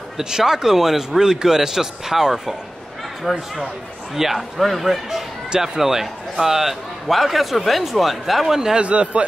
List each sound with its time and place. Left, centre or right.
0.2 s a man's voice: centre
8.7 s a man's voice: right